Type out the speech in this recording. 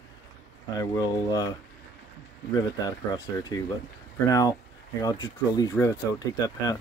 I will rivet that across there too. But for now, I'll just drill these rivets out, take that